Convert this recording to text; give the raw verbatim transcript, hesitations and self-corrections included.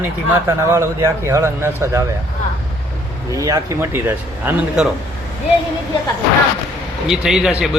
માથાના વાળ સુધી આખી હળંગ નસ જ આવે. હા. એ આખી મટી જશે. આનંદ કરો. બેહી નથી શકાતું કામ. એ થઈ જશે.